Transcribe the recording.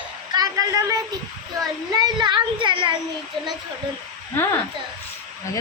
काकांना माहिती, लय लांब जाणार मी तुला सोडून. हा.